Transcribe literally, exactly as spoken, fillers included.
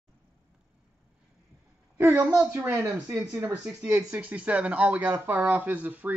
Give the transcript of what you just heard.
Here we go, multi-random, C N C number sixty-eight sixty-seven. All we gotta fire off is the free.